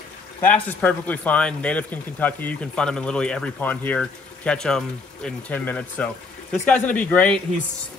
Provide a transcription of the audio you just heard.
Bass is perfectly fine. Native in Kentucky. You can find them in literally every pond here. Catch them in 10 minutes. So this guy's gonna be great. He's